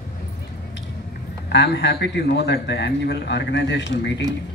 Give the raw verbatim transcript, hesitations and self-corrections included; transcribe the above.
I am happy to know that the annual organizational meeting.